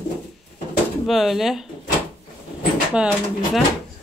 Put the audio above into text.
Böyle. Bayağı bir güzel.